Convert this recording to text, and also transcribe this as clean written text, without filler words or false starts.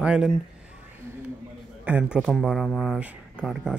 Island. And প্রথমবার আমার কাঠ গাছ।